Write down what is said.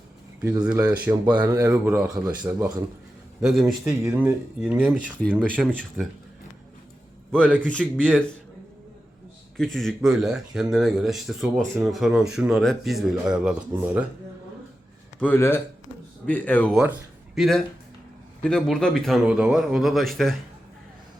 Bir kızıyla yaşayan bayanın evi bura arkadaşlar. Bakın. Ne demişti? 20'ye mi çıktı? 25'e mi çıktı? Böyle küçük bir yer. Küçücük böyle kendine göre işte sobasını falan şunları hep biz böyle ayarladık bunları. Böyle bir ev var. Bir de burada bir tane oda var. Oda da işte.